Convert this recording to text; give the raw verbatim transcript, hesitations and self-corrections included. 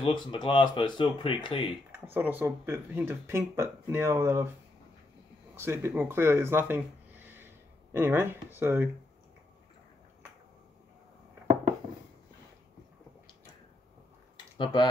It looks in the glass, but it's still pretty clear. I thought I saw a bit of hint of pink, but now that I've see it a bit more clearly, there's nothing. Anyway, so Not bad.